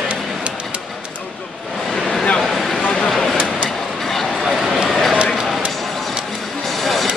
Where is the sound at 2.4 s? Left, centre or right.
Centre.